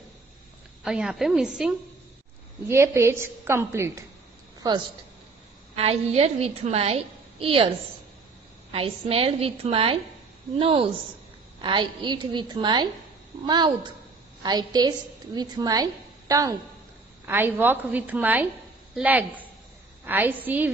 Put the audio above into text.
और यहाँ पे missing. ये page complete. First, I hear with my ears, I smell with my nose, I eat with my mouth, I taste with my tongue, I walk with my legs, I see.